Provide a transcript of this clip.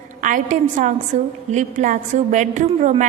Item songs, lip locks, bedroom romance.